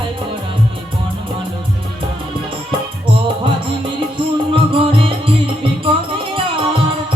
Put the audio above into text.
পরাতে বনমালতী মালা। ও ভাগিনীর শূন্য ঘরে ফিরবি কবে আর?